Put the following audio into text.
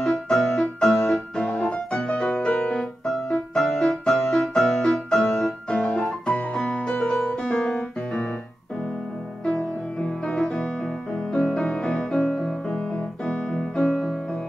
(no speech)